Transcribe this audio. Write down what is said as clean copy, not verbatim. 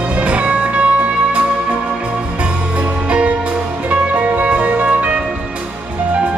(no speech)